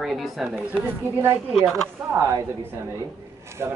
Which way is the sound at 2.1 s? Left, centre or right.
Right.